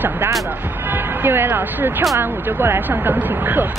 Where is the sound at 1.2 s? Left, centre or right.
Right.